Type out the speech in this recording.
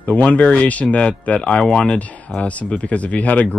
The one variation that I wanted, simply because if you had a